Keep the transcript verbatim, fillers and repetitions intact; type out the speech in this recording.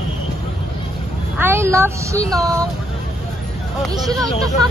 I love Shillong. ये Shillong इतना।